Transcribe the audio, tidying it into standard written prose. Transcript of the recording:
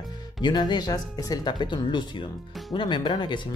Y una de ellas es el tapetum lucidum, una membrana que se